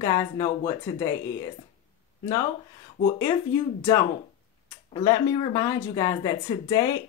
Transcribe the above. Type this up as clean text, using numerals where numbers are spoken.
Guys know what today is? No? Well, if you don't, let me remind you guys that today